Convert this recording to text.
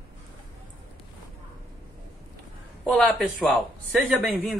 Olá pessoal, seja bem-vindo.